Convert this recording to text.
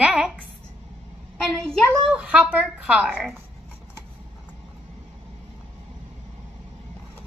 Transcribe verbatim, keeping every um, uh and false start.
Next, and a yellow hopper car.